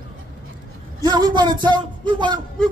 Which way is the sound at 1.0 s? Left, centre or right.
Centre.